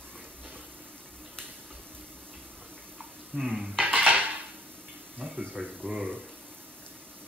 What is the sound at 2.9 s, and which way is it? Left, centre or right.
Bathtub, centre.